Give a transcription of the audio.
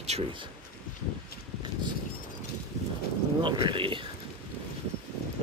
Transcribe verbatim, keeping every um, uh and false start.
Truth. Not really.